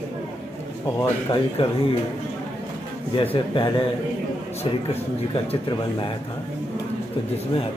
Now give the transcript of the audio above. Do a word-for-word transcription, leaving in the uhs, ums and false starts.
और कभी कभी जैसे पहले श्री कृष्ण जी का चित्र बनवाया था तो जिसमें।